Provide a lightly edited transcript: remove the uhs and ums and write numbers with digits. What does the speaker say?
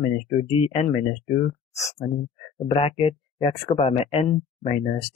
minus 2 dn minus 2 अनि bracket x को पावरमा n minus.